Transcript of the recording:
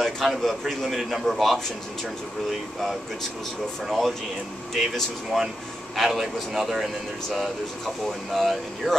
Kind of a pretty limited number of options in terms of really good schools to go for enology, and Davis was one, Adelaide was another, and then there's a couple in Europe.